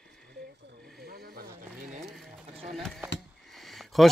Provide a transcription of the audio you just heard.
Cuando terminen las personas.